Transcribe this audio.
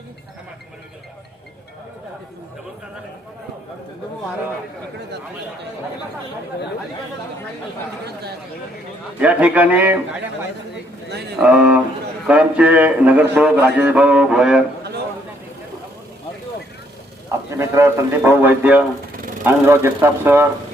या ठिकाणी कळंबचे नगरसेवक राजेश भाऊ भोयर, आमचे मित्र संदीप भाऊ वैद्य, आनंदराव जगताप सर.